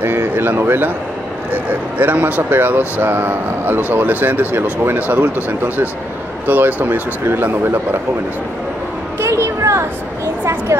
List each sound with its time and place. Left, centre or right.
0.0 s speech: right
1.5 s speech: right
9.2 s a sound: right